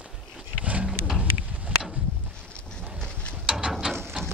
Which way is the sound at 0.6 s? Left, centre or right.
Right.